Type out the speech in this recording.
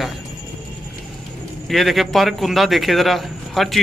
ये देखे पर कुंदा देखे ज़रा, हर चीज़।